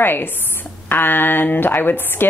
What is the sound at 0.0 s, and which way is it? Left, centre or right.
A woman's voice, left.